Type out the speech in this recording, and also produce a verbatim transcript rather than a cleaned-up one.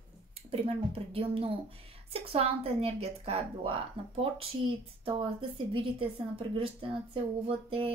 Примерно предимно сексуалната енергия така е била на почит, т.е. да се видите, се напрегръщате, нацелувате.